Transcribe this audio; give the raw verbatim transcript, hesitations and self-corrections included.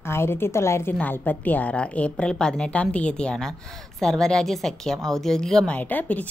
ആയിരത്തി തൊള്ളായിരത്തി നാൽപ്പത്തി ആറ് ഏപ്രിൽ പതിനെട്ടാം തീയതിയാണ് സർവ്വരാജ്യ സഖ്യം ഔദ്യോഗികമായിട്ട് പിരിച്ചു.